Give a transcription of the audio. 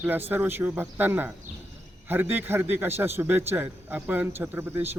आपल्या सर्व शिवभक्तांना हार्दिक हार्दिक अशा शुभेच्छा आहेत. आपण छत्रपती.